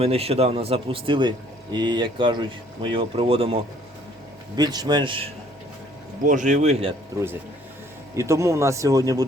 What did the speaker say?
Ми нещодавно запустили і, як кажуть, ми його приводимо в більш-менш божий вигляд, друзі. І тому в нас сьогодні буде.